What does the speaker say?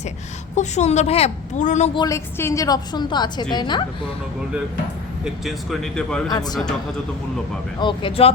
খুব সুন্দর ভাইয়া, পুরনো গোল্ড এক্সচেঞ্জের অপশন তো আছে, তাই না? পুরনো গোল্ডের এক্সচেঞ্জ করে নিতে পারবেন এবং ওটার যথাযথ মূল্য পাবেন। ওকে।